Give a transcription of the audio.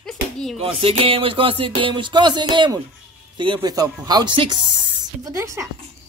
Conseguimos. Conseguimos, conseguimos, conseguimos. Conseguimos, pessoal, pro round 6. Eu vou deixar.